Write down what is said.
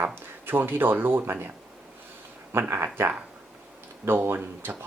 ช่วงที่โดนรูดมันเนี่ย มันอาจจะ โดนเฉพาะ